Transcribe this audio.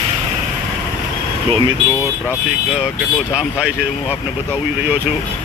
જો મિત્રો, ટ્રાફિક કેટલો જામ થાય છે હું આપને બતાવી રહ્યો છું.